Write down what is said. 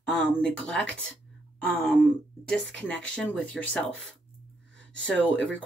neglect, disconnection with yourself. So it